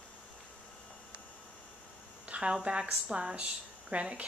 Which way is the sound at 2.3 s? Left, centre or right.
Right.